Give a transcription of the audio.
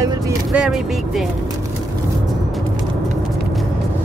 I will be very big then.